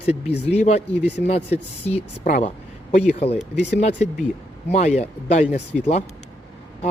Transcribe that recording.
18B зліва і 18C справа. Поїхали. 18B має дальнє світло.